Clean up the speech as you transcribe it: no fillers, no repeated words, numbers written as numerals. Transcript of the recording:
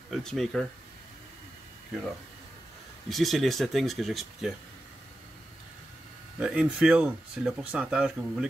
Ultimaker Cura. Ici, c'est les settings que j'expliquais. Le infill, c'est le pourcentage que vous voulez.